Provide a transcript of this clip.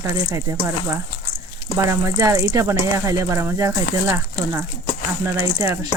খাইতে পারবা। বারা মজার এটা বানাইয়া খাইলে বারা মজার খাইতে লাগতো না। আপনারা এটা।